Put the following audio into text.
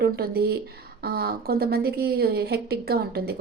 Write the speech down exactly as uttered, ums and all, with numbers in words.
ఉంటుంది, కొంతమందికి హెక్టిక్గా ఉంటుంది.